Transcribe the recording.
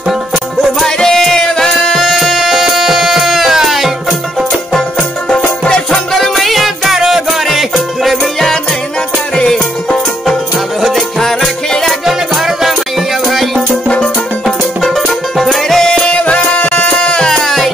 ও ভাই রে ভাই, সুন্দর মাইয়া কারো ঘরে দূরে বিয়া দেয় না তারে, ভালো দেখা রাখে একজন ঘর জামাইয়া ভাই। ভাই রে ভাই।